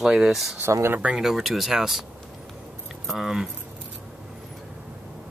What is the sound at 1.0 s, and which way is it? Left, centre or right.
Speech, centre.